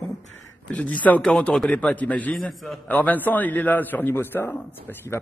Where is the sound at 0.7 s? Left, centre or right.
Centre.